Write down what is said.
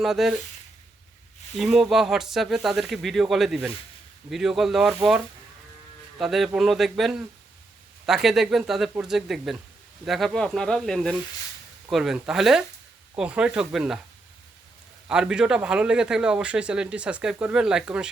আপনাদের ইমো বা হোয়াটসঅ্যাপে তাদেরকে ভিডিও কলে দিবেন। ভিডিও কল দেওয়ার পর তাদের পণ্য দেখবেন, তাকে দেখবেন, তাদের প্রজেক্ট দেখবেন, দেখার পর আপনারা লেনদেন করবেন, তাহলে কখনোই ঠকবেন না। আর ভিডিওটা ভালো লেগে থাকলে অবশ্যই চ্যানেলটি সাবস্ক্রাইব করবেন, লাইক, কমেন্ট।